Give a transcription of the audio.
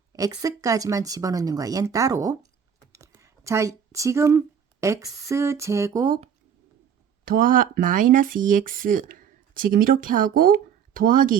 X까지만 집어넣는 거야. 얘는 따로. 자, 지금 x제곱 마이너스 2x 지금 이렇게 하고 더하기.